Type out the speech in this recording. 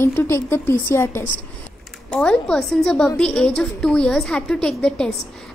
To take the PCR test. All persons above the age of 2 years had to take the test.